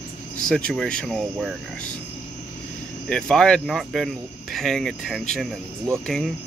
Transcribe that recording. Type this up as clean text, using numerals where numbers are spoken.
Situational awareness. If I had not been paying attention and looking